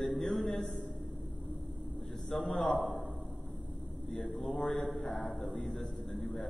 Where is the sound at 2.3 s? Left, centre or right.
Centre.